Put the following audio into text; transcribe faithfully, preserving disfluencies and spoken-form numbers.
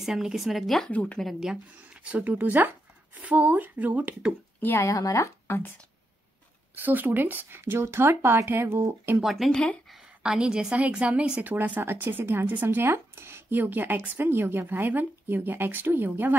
इसे हमने किस में रख दिया, रूट में रख दिया। So two two ज़ा four root two, ये आया हमारा answer. So students, जो थर्ड पार्ट है वो इम्पॉर्टेंट है, आने जैसा है एग्जाम में, इसे थोड़ा सा अच्छे से ध्यान से समझें आप। ये हो गया एक्स वन, ये हो गया वाई वन, ये हो गया एक्स टू, ये हो गया वाई।